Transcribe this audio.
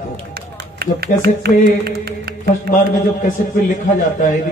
जब कैसेट पे फर्स्ट बार में जब कैसेट पे लिखा जाता है।